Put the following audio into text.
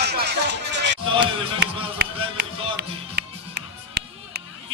Storia del Venice Marathon Club, ricordi.